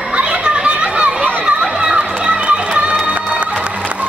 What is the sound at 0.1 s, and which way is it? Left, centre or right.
Chatter, right.